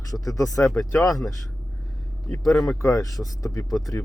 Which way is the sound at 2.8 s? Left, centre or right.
Centre.